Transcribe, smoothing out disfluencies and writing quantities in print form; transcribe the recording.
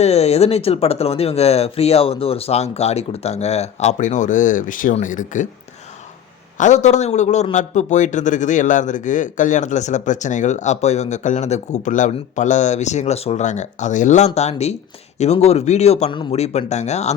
எதிர்நீச்சல் படத்தில் வந்து இவங்க ஃப்ரீயாக வந்து ஒரு சாங்க்கு ஆடி கொடுத்தாங்க அப்படின்னு ஒரு விஷயம் ஒன்று இருக்குது. அதை தொடர்ந்து இவங்களுக்குள்ள ஒரு நட்பு போயிட்டு இருந்திருக்குது, எல்லாம் இருந்திருக்கு. கல்யாணத்தில் சில பிரச்சனைகள், அப்போ இவங்க கல்யாணத்தை கூப்பிடல அப்படின்னு பல விஷயங்களை சொல்கிறாங்க. அதையெல்லாம் தாண்டி இவங்க ஒரு வீடியோ பண்ணணும்னு முடிவு பண்ணிட்டாங்க.